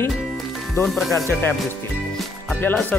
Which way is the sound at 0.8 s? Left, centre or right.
Centre.